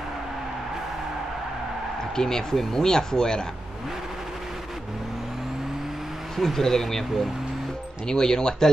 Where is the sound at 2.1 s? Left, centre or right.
Centre.